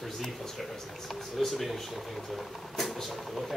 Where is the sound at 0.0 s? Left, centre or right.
Centre.